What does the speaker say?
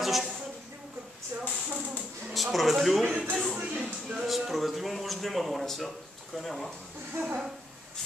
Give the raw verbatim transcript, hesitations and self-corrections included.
Защо? Справедливо като цяло. Справедливо? Справедливо може да има на оня свят. Тук няма.